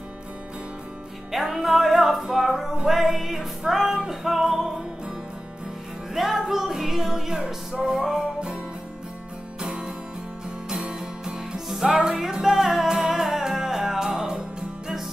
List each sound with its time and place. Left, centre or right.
1.3 s music: centre
6.1 s music: centre
7.3 s music: centre
9.6 s music: centre
10.9 s music: centre